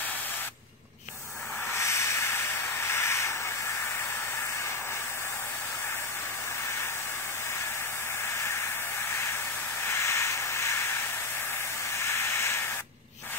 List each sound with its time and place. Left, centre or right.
1.7 s hiss: left
9.8 s hiss: left
12.0 s hiss: left